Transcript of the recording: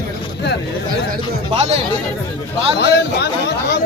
బాలేండి.